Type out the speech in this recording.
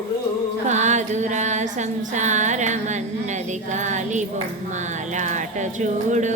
కాదురా సంసారమన్నది గాలి బొమ్మలాట చూడు.